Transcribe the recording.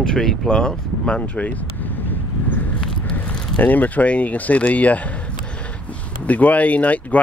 Tree plants, muntries, and in between you can see the grey